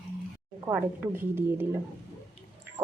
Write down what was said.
দেখো আরেকটু ঘি দিয়ে দিলাম।